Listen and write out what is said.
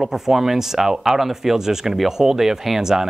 Performance out on the fields. There's going to be a whole day of hands-on.